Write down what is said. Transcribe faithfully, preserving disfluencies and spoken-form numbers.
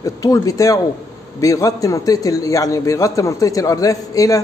الطول بتاعه بيغطي منطقة يعني بيغطي منطقة الارداف إلى.